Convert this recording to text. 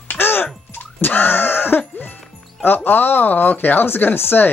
Oh, okay, I was gonna say.